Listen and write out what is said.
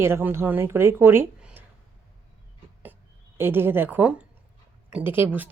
এরকম ধরনের করেই করি। এইদিকে দেখো, দেখেই বুঝতে।